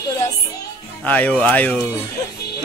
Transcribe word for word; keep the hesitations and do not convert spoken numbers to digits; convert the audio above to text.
आयो आयो।